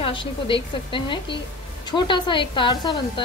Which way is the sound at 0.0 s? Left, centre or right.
Centre.